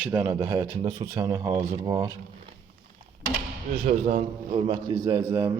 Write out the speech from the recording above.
2 dənə də həyətində su çəni hazır var. Bir sözlə, hörmətli izləyicilərimiz.